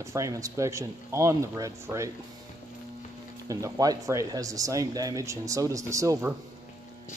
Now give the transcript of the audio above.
The frame inspection on the red freight, and the white freight has the same damage, and so does the silver.